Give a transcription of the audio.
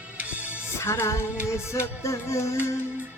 사랑했었던.